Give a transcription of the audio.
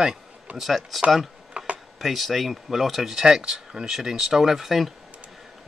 Okay, once that's done, PC will auto detect and it should install everything.